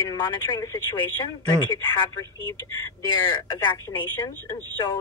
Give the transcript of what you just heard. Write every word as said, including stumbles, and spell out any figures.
Monitoring the situation. The Mm. kids have received their vaccinations, and so.